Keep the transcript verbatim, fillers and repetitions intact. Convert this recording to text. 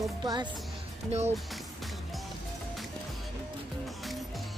Bus, no.